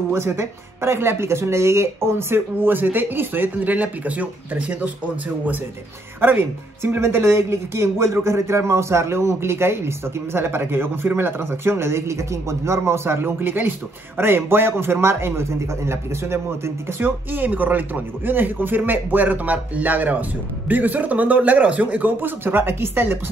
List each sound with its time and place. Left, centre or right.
0.1 s speech: right
6.2 s speech: right
17.0 s a man's voice: right